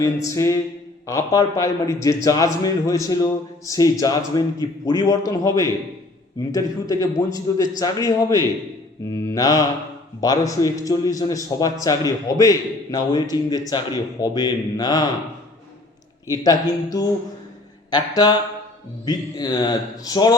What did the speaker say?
বেঞ্চে upper primary যে judgement হয়েছিল সেই জাজমেন্ট কি পরিবর্তন হবে? ইন্টারভিউ থেকে বঞ্চিতদের চাকরি হবে না? 1241 জনের সবার চাকরি হবে না ওয়েটিংদের চাকরি হবে না? এটা কিন্তু একটা চরম।